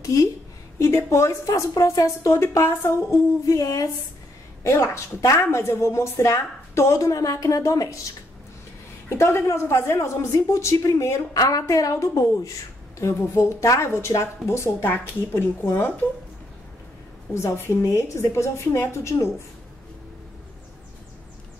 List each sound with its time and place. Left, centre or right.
0.0 s a woman's voice: left
3.5 s a woman's voice: left
9.1 s a woman's voice: left
11.3 s a woman's voice: left
17.3 s a woman's voice: left